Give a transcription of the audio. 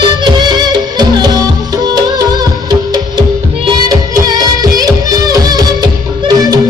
Nangis nelongso yen kelingan.